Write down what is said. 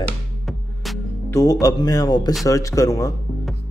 तो अब मैं वापस सर्च करूँगा।